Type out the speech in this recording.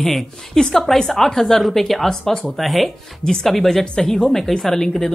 हैं। इसका प्राइस 8000 रुपए के आसपास होता है। जिसका भी बजट सही हो, मैं कई सारा लिंक दे।